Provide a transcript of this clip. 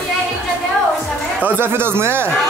É o desafio das mulheres?